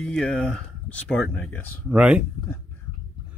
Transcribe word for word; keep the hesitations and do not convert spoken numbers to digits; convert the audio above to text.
Uh, Spartan, I guess. Right?